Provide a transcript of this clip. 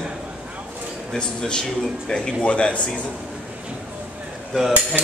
This is the shoe that he wore that season. The